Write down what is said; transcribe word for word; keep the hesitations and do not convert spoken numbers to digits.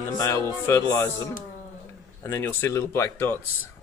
The male will fertilize them, and then you'll see little black dots.